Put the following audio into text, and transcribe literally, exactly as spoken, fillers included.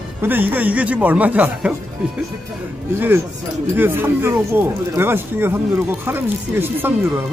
근데 이게, 이게 지금 얼마인지 알아요? 이게, 이게, 이게 삼 유로고, 내가 시킨 게 삼 유로고, 카렘 시킨 게 십삼 유로야.